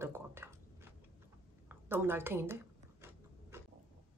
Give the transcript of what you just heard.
될 것 같아요. 너무 날탱인데?